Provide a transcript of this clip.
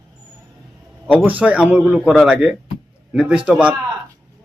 অবশ্যই আমলগুলো করার আগে নির্দিষ্ট বার।